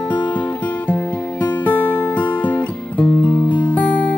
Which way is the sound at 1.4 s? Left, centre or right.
Left.